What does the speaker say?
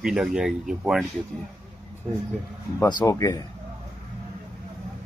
भी लग जाएगी जो पॉइंट की होती है। ठीक है। बस ओके है।